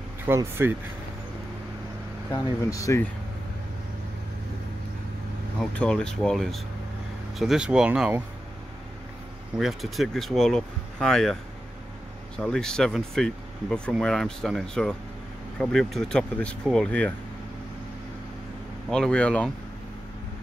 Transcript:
12 feet. Can't even see how tall this wall is. So this wall now, we have to take this wall up higher, so at least 7 feet above from where I'm standing, so probably up to the top of this pole here, all the way along.